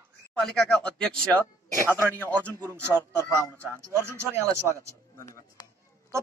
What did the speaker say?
पालिकाका अध्यक्ष आदरणीय अर्जुन गुरुङ सरतर्फ आउन चाहन्छु। अर्जुन सर, यहाँलाई स्वागत छ। धन्यवाद।